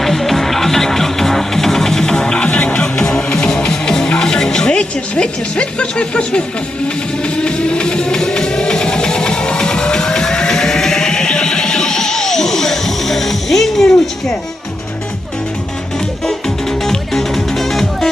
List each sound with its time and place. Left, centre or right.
0.0 s music: centre
16.8 s music: centre